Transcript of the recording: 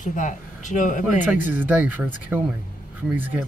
That, do you know what I mean? All it takes is a day for her to kill me, for me to get